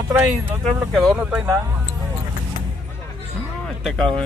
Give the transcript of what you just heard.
No trae bloqueador, no trae nada. No, este cabrón.